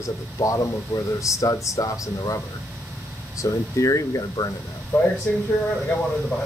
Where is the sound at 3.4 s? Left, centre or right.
Left.